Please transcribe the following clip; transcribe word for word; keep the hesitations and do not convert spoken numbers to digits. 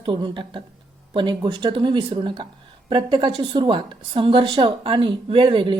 तोडून टाकतात. पण एक गोष्ट तुम्ही विसरू नका, प्रत्येकाची सुरुवात, संघर्ष आणि वेळ वेगळी.